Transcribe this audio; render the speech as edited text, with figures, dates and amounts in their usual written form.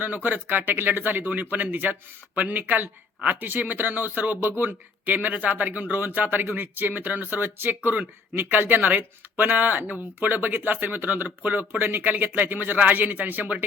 मित्रांनो, खरंच काट्याकी लढत झाली दोन्ही पण नंदीच्यात. पण निकाल अतिशय मित्रांनो सर्व बघून, कॅमेऱ्याचा आधार घेऊन, ड्रोनचा आधार घेऊन, हे मित्रांनो सर्व चेक करून निकाल देणार आहेत. पण पुढे बघितलं असेल मित्रांनो, तर पुढे पुढे निकाल घेतलाय ते म्हणजे राज यांनीच आणि 100%